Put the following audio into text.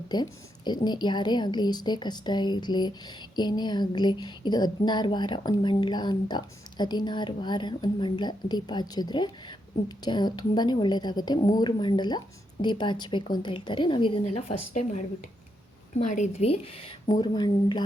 ಯಾರೇ ಆಗಲಿ, ಎಷ್ಟೇ ಕಷ್ಟ ಇರಲಿ, ಏನೇ ಆಗಲಿ, ಇದು 16 ವಾರ ಒಂದು ಮಂಡಲ ಅಂತ. 16 ವಾರ ಒಂದು ಮಂಡಲ ದೀಪ ಹಚ್ಚಿದ್ರೆ ತುಂಬಾ ಒಳ್ಳೆಯದಾಗುತ್ತೆ. 3 ಮಂಡಲ ದೀಪ ಹಚ್ಚಬೇಕು ಅಂತ ಹೇಳ್ತಾರೆ. ನಾವು ಇದನ್ನೆಲ್ಲ ಫಸ್ಟೇ ಮಾಡಿದ್ವಿ. 3 ಮಂಡಲ.